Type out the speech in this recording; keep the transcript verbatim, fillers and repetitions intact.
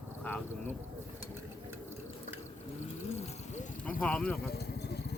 ขาวจุ่มนุ่ม หอมๆเลยครับ